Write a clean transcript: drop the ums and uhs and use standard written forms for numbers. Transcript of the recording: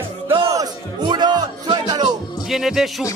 2, 1, suéltalo. Viene de su.